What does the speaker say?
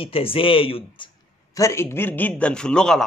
تزايد. فرق كبير جدا في اللغة.